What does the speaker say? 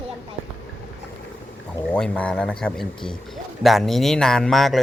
โอ้ยมาแล้วนะครับ NG ด่านนี้นี่นานมากเลย